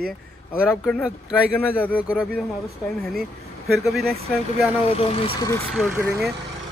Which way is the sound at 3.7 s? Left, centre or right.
Centre.